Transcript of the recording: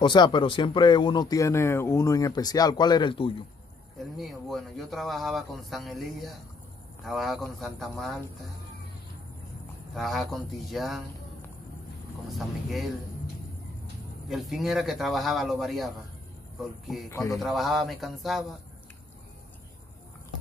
O sea, pero siempre uno tiene uno en especial. ¿Cuál era el tuyo? El mío, bueno, yo trabajaba con San Elías, trabajaba con Santa Marta, trabajaba con Tillán, con San Miguel. El fin era que trabajaba, lo variaba, porque cuando trabajaba me cansaba.